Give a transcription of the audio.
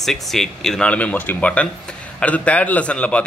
6, 8 இது நாலுமே most important. அடுத்து தேர்ட் லெசனில்.